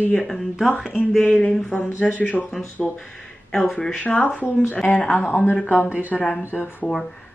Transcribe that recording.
Zie je een dagindeling van 6 uur 's ochtends tot 11 uur 's avonds. En aan de andere kant is er ruimte voor